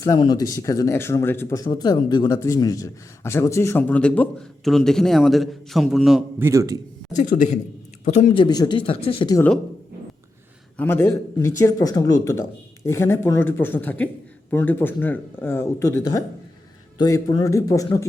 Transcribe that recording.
ইসলাম ও নৈতিক শিক্ষার জন্য 100 নম্বরের একটি প্রশ্নপত্র এবং 2 ঘন্টা 30 মিনিটের। আশা করছি সম্পূর্ণ দেখব। চলুন দেখে নিই আমাদের সম্পূর্ণ ভিডিওটি। আচ্ছা, একটু দেখে নিই। প্রথম যে বিষয়টি থাকছে সেটি হলো আমাদের নিচের প্রশ্নগুলো উত্তর দাও। এখানে 15টি প্রশ্ন থাকে, 15টি প্রশ্নের উত্তর দিতে হয়। তো এই 15টি প্রশ্ন কি